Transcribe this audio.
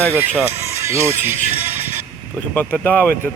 Trzeba rzucić. To chyba pedały te.